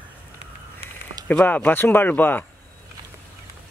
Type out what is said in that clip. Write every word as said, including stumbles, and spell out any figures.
இப்பா பசும்பாலுப்பா.